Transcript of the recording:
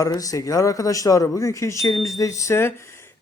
Sevgiler arkadaşlar, bugünkü içeriğimizde ise